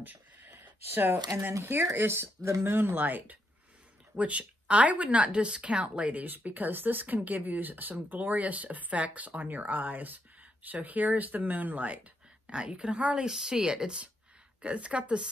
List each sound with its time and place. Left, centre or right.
0.0 s a sound: right
0.6 s a sound: right
1.4 s speech: right
4.2 s speech: right
12.4 s a woman's voice: centre
13.1 s a woman's voice: centre